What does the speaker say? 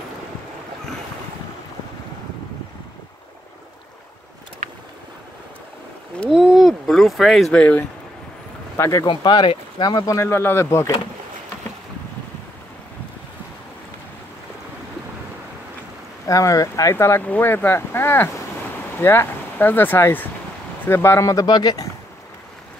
Blue face, baby. Para que compare, déjame ponerlo al lado del bucket. Déjame ver, ahí está la cubeta. Ah, yeah, that's the size. See the bottom of the bucket?